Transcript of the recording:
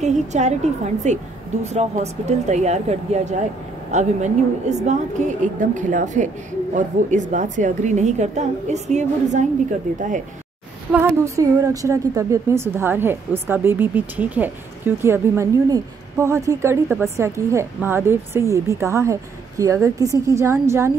के ही charity fund से दूसरा हॉस्पिटल तैयार कर दिया जाए। अभिमन्यु इस बात के एकदम खिलाफ है और वो इस बात से अग्री नहीं करता, इसलिए वो रिजाइन भी कर देता है। वहाँ दूसरी ओर अक्षरा की तबीयत में सुधार है, उसका बेबी भी ठीक है, क्योंकि अभिमन्यु ने बहुत ही कड़ी तपस्या की है। महादेव से ये भी कहा है कि अगर किसी की जान जानी।